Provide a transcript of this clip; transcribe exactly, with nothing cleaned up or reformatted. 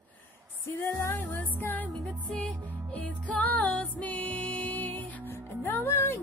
See the light was sky, me the sea, it calls me. And now I